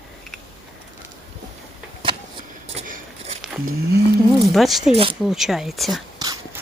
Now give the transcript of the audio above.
Ось, бачите, як виходить.